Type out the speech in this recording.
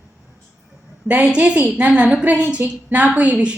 దయచేసి నన్ను అనుగ్రహించి నాకు ఈ విషయం.